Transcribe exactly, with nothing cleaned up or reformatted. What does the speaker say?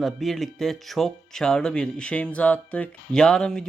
Birlikte çok karlı bir işe imza attık. Yarın video